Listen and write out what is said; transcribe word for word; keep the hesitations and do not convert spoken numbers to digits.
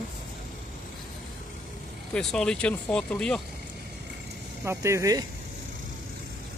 O pessoal ali tirando foto ali, ó. Na T V.